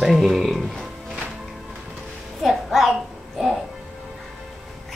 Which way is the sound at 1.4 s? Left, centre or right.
Centre.